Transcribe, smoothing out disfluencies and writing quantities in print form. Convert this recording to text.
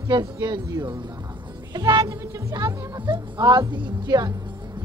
Herkes kendi yoluna. Efendim hiçbir şey anlayamadım. Kaldı iki.